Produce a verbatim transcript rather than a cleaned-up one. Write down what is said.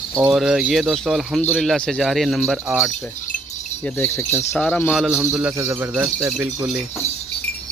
और ये दोस्तों अल्हम्दुलिल्लाह से जा रही है नंबर आठ पे। ये देख सकते हैं सारा माल अल्हम्दुलिल्लाह से ज़बरदस्त है बिल्कुल ही।